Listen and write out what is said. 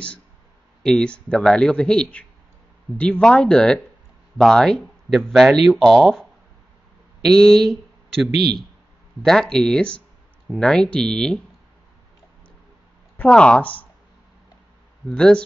Is the value of the h divided by the value of A to B, that is 90 plus this.